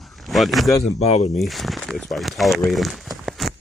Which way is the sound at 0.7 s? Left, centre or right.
Centre.